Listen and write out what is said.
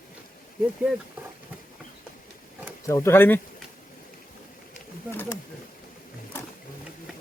चल, उतर खाली मी.